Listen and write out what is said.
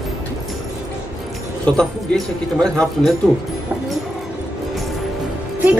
Só tá foguete aqui que é mais rápido, né, Tu? Fica.